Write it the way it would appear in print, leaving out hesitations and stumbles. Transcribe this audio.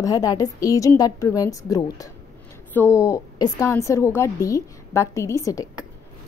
है that is agent that prevents growth. So इसका answer होगा डी, बैक्टीरिसिटिक।